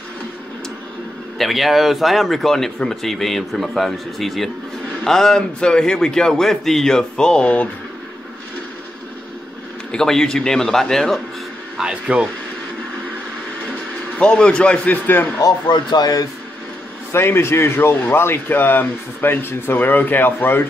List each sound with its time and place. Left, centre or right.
1.4 s a man's voice: centre
9.8 s a man's voice: centre
11.8 s speech: centre
14.1 s a man's voice: centre
15.0 s a man's voice: left
15.4 s speech: left
17.1 s a man's voice: left